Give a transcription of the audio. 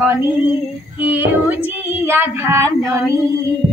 সেউজীয়া ধাননি।